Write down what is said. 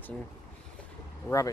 And rubbish.